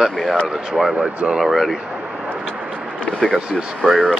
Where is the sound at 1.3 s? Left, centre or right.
Centre.